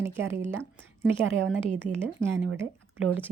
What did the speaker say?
എനിക്കറിയില്ല. എനിക്കറിയാവുന്ന രീതിയിൽ ഞാനിവിടെ അപ്ലോഡ്.